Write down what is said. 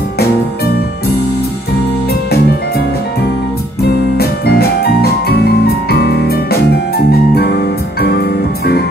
(no speech)